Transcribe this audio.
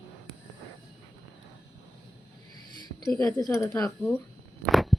ঠিক আছে, সাথে থাকো।